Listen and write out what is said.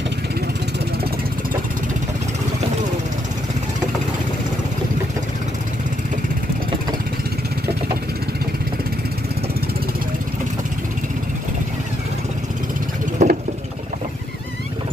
(no speech)